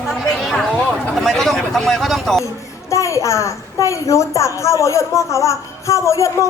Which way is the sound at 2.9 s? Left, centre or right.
Left.